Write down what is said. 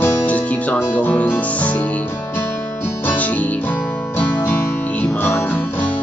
Just keeps on going C, G, E minor.